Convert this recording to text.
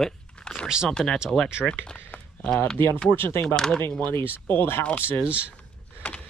For something that's electric. The unfortunate thing about living in one of these old houses